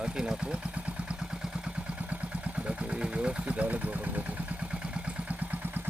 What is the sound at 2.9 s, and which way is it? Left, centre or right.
Speech, right.